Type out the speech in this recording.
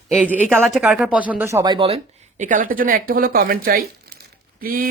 এই যে এই কালারটা কার কার পছন্দ সবাই বলেন। এই কালারটার জন্য একটা হলো কমেন্ট চাই প্লিজ।